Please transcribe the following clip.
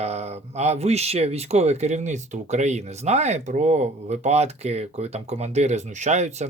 А вище військове керівництво України знає про випадки, коли там командири знущаються.